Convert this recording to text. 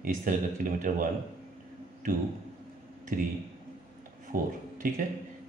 इस तरह का किलोमीटर 1 2 3 4, ठीक है।